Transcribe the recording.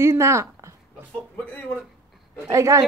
Seen that? That's fucking wicked. You want Hey guys.